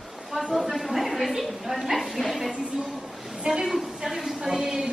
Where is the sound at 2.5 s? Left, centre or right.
Centre.